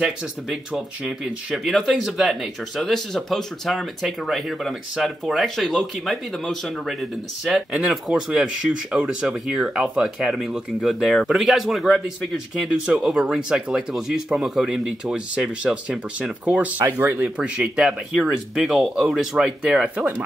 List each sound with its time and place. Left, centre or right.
0.0 s speech: centre
1.5 s speech: centre
12.6 s speech: centre
17.4 s speech: centre